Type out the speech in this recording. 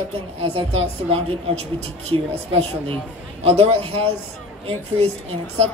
As I thought surrounding LGBTQ especially. Although it has increased in acceptance.